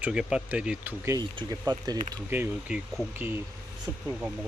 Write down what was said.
이쪽에 배터리 2개, 이쪽에 배터리 2개, 여기 고기 숯불.